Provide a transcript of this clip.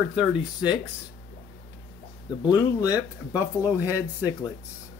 36, the blue-lipped buffalohead cichlids.